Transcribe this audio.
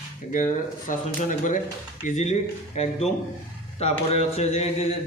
Suspension একবারে easily একদম। তারপরে হচ্ছে যে।